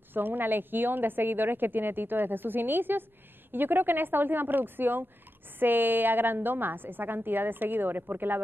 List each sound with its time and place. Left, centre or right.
0.1 s a woman's voice: right